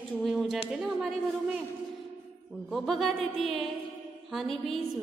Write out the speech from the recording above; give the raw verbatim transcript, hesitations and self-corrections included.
चूहे हो जाते हैं ना हमारे घरों में, उनको भगा देती है। Honey bees.